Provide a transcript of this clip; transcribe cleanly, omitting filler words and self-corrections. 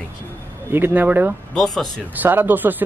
ये कितना पड़ेगा? 280 रुपये। सारा 280।